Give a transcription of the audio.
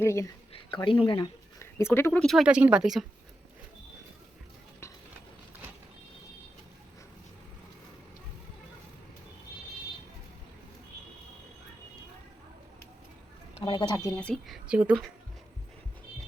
ঘরই নোংরা না, বিস্কুটের টুকরো কিছু হয়তো আছে, কিন্তু বাদ সব। আবার একবার ঝাড় দিয়ে নিয়ে আসি যেহেতু।